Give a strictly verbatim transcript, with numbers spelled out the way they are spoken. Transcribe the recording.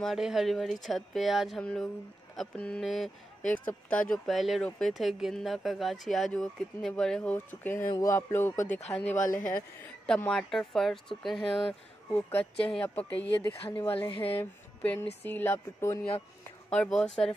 हमारे हरी भरी छत पे आज हम लोग अपने एक सप्ताह जो पहले रोपे थे गेंदा का गाछी, आज वो कितने बड़े हो चुके हैं वो आप लोगों को दिखाने वाले हैं। टमाटर फर चुके हैं, वो कच्चे हैं या पके ये दिखाने वाले हैं। पेनिसिला, पिटोनिया और बहुत सारे।